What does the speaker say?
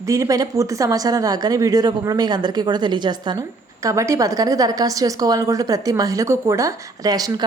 దీనిపైన పూర్తి సమాచారం రాగానే వీడియో రూపంలో మీకు అందరికీ కూడా తెలియజేస్తాను. కాబట్టి ఈ పథకానికి దరఖాస్తు చేసుకోవాలనుకుంటే ప్రతి మహిళకు కూడా రేషన్ కార్డు.